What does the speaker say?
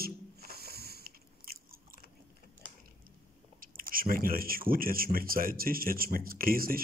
Schmecken richtig gut. Jetzt schmeckt salzig, jetzt schmeckt käsig.